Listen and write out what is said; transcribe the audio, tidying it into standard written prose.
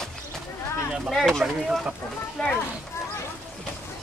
Larry, Larry.